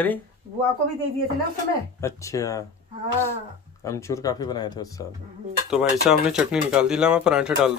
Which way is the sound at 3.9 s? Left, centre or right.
Centre.